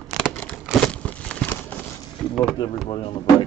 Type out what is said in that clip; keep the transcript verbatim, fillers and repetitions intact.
Good luck to everybody on the break.